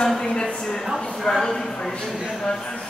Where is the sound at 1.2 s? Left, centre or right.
Centre.